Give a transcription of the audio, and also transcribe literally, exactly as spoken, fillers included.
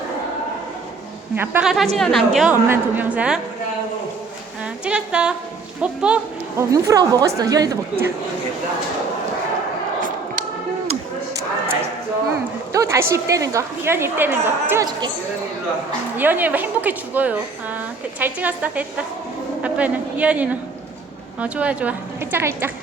응, 아빠가 사진을 남겨. 엄마는 동영상. 아, 찍었어. 뽀뽀. 어, 융프라우 먹었어. 이현이도 먹자. 음. 음, 또 다시 입 대는 거. 이현이 입 대는 거 찍어줄게. 음, 이현이 뭐 행복해 죽어요. 아, 잘 찍었어. 됐다. 아빠는 이현이는 어, 좋아 좋아. 활짝활짝.